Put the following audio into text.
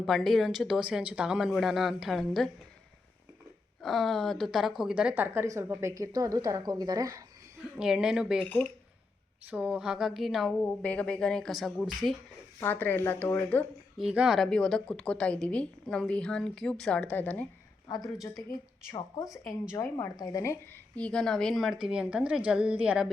ಪನ್ನೀರ್ ಹಂಚು ದೋಸೆ ಹಂಚು ತಗೊಂಬಂದ್ಬಿಡೋಣ ಅಂತ ಹೇಳಂದು ಅದು ತರಕ್ಕೆ ಹೋಗಿದ್ದಾರೆ. ತರಕಾರಿ ಸ್ವಲ್ಪ ಬೇಕಿತ್ತು, ಅದು ತರಕ್ಕೆ ಹೋಗಿದ್ದಾರೆ. ಎಣ್ಣೆನೂ ಬೇಕು. ಸೊ ಹಾಗಾಗಿ ನಾವು ಬೇಗ ಬೇಗನೆ ಕಸ ಗುಡಿಸಿ ಪಾತ್ರೆ ಎಲ್ಲ ತೊಳೆದು ಈಗ ಅರಬ್ಬಿ ಓದಕ್ಕೆ ಕುತ್ಕೋತಾ ಇದ್ದೀವಿ. ನಮ್ಮ ವಿಹಾನ್ ಕ್ಯೂಬ್ಸ್ ಆಡ್ತಾ ಇದ್ದಾನೆ, ಅದ್ರ ಜೊತೆಗೆ ಚಾಕೋಸ್ ಎಂಜಾಯ್ ಮಾಡ್ತಾ ಇದ್ದಾನೆ. ಈಗ ನಾವೇನು ಮಾಡ್ತೀವಿ ಅಂತಂದರೆ ಜಲ್ದಿ ಅರಬ್ಬಿ.